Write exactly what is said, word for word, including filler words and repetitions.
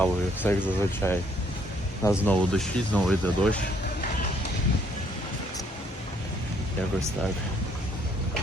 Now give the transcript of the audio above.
Кавою, все як зазвичай. У нас знову дощі, знову йде дощ. Якось так.